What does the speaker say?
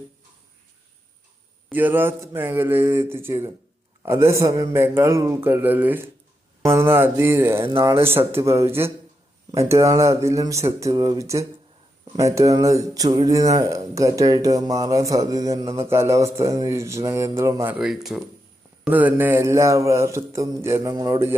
ഗുജറാത്ത് മേഖലയിൽ എത്തിച്ചേരും. അതേസമയം ബംഗാൾ ഉൾക്കടലിൽ നാളെ ശക്തി പ്രാപിച്ച് മറ്റന്നാൾ അതിലും ശക്തി പ്രാപിച്ച് മറ്റന്നാൾ ചുഴലിക്കാറ്റായിട്ട് മാറാൻ സാധ്യതയുണ്ടെന്ന് കാലാവസ്ഥാ നിരീക്ഷണ കേന്ദ്രം അറിയിച്ചു. അതുകൊണ്ട് തന്നെ എല്ലായിടത്തും ജനങ്ങളോട്.